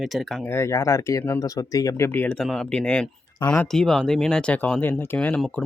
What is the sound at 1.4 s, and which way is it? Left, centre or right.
Speech, left.